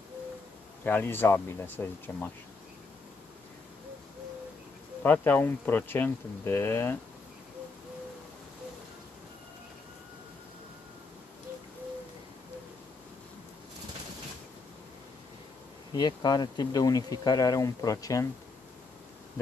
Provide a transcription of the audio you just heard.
Realizabile, să zicem așa. Toate au un procent de Fiecare tip de unificare are un procent.